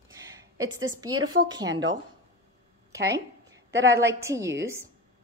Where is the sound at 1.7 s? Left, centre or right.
Right.